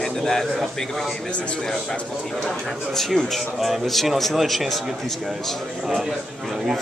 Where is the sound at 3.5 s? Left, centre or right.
Centre.